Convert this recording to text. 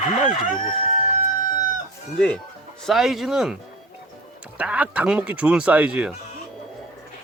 무슨 말인지 모르겠어. 근데 사이즈는 딱 닭 먹기 좋은 사이즈예요.